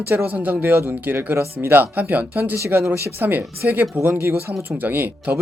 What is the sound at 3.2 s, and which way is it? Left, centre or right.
Speech, right.